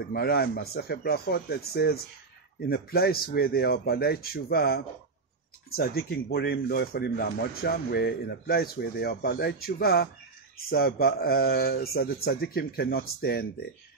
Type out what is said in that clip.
Gemara in Masechet Brachot that says, in a place where there are Balei Tshuva, Tzadikim Gmurim lo yecholim la'amod sham, where in a place where there are Balei Tshuva, so the tzaddikim cannot stand there.